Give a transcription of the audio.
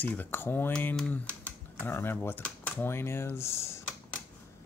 See the coin. I don't remember what the coin is.